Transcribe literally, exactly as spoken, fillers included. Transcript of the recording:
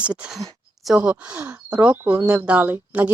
Цього року невдалий. Надіюсь,